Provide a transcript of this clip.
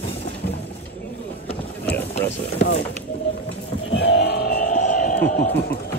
You gotta press it. Oh.